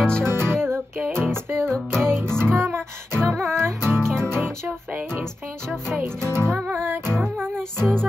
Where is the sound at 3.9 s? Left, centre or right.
Centre.